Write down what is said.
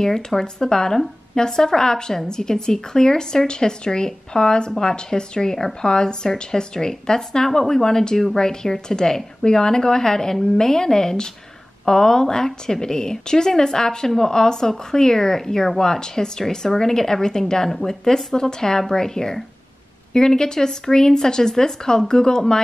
Here towards the bottom. Now, several options. You can see clear search history, pause watch history, or pause search history. That's not what we want to do right here today. We want to go ahead and manage all activity. Choosing this option will also clear your watch history. So we're going to get everything done with this little tab right here. You're going to get to a screen such as this called Google My